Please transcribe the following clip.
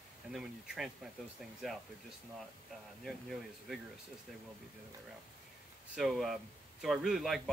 And then when you transplant those things out, they're just not nearly as vigorous as they will be the other way around. So I really like